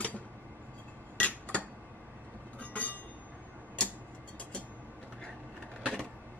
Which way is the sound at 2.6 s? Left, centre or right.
Left.